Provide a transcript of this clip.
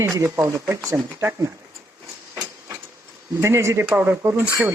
जिरे पावडर पण त्याच्यामध्ये टाकणार आहे. धने जिरे पावडर करून ठेवले.